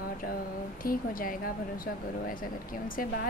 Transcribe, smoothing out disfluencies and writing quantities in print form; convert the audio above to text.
और ठीक हो जाएगा, भरोसा करो, ऐसा करके उनसे बात।